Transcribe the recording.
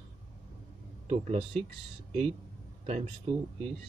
2 plus 6, 8 times 2 is